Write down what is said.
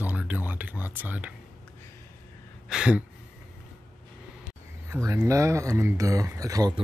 The owner didn't want to take him outside. Right now, I'm in the, I call it the